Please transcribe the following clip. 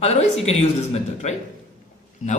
Otherwise, you can use this method, right? Now.